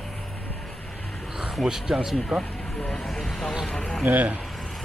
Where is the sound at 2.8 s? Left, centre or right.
Centre.